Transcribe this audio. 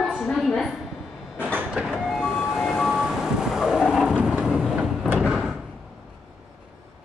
閉まります。